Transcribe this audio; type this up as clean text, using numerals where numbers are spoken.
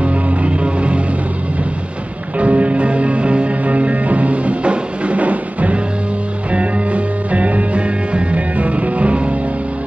(no speech)